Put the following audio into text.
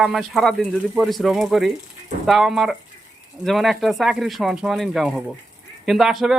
আমি সারাদিন যদি পরিশ্রমও করি তাও আমার যেমন একটা চাকরির সমান সমান ইনকাম হবো। কিন্তু আসলে।